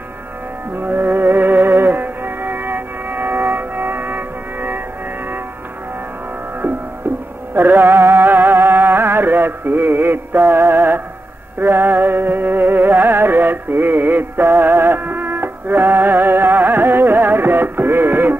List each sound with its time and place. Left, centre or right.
0.7 s music: right
7.5 s music: right